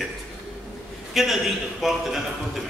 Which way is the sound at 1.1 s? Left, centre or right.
Centre.